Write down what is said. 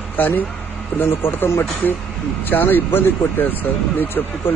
కానీ నన్ను కొడతాం మట్టుకి చాలా ఇబ్బంది కొట్టారు సార్. నేను చెప్పుకోలేను.